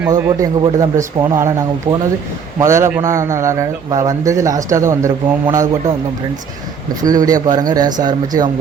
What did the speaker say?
மொதல் போட்டு எங்கள் போட்டு தான் ப்ரெஸ் போகணும். ஆனால் நாங்கள் போனது முதல்ல போனால் நல்லா வந்தது லாஸ்ட்டாக தான் வந்திருப்போம். மூணாவது போட்டு வந்தோம் ஃப்ரெண்ட்ஸ். இந்த ஃபுல் வீடியோ பாருங்கள். ரேஸ் ஆரம்பித்து அவங்க.